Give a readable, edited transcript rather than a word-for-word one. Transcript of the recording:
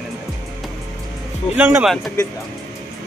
Yun lang naman, saglit lang.